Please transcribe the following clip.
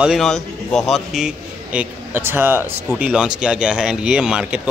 All in all बहुत ही एक अच्छा स्कूटी लॉन्च किया गया है एंड ये मार्केट को।